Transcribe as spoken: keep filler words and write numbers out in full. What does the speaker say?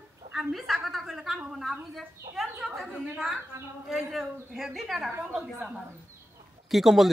আর মিছা কথা কইলে কাম হবো না। আমি যে এনজিওতে না, এই যে হেদিন একটা কম্বল দিছে আমার। কি কম্বল?